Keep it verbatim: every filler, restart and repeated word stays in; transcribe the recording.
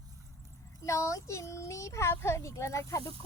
น้องจินนี่พาเพลินอีกแล้วนะคะทุกคน.